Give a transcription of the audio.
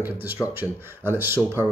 Of destruction, and it's so powerful.